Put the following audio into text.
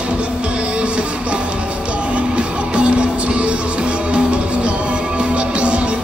The face is far as gone, a bag of tears where love is gone. The